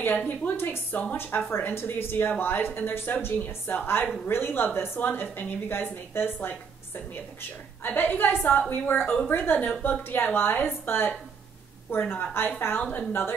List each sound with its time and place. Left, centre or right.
0.1 s a woman's voice: left
7.8 s speech: left